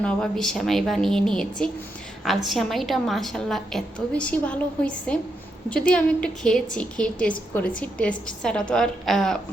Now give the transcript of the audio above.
নবাবী সেমাই বানিয়ে নিয়েছি। আর সেমাইটা মাশাল্লাহ এত বেশি ভালো হয়েছে। যদি আমি একটু খেয়েছি, খেয়ে টেস্ট করেছি, টেস্ট ছাড়া তো আর।